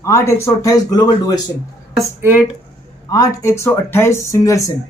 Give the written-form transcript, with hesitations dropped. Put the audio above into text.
8/128 global dual SIM, 8 8/128 single SIM.